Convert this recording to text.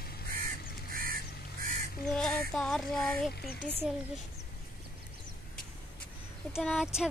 ये तार जा रही है PTCL की। इतना अच्छा।